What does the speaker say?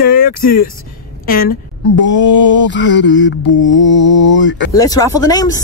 Texas and Bald-headed boy. Let's raffle the names.